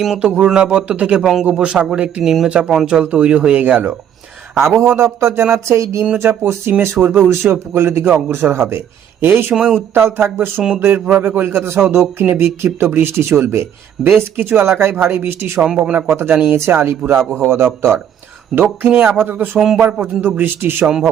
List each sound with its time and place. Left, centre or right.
0.0 s a man's voice: centre
4.7 s speech: right
15.6 s speech: centre
16.0 s speech: right
19.5 s a man's voice: centre
20.0 s speech: right
20.8 s speech: centre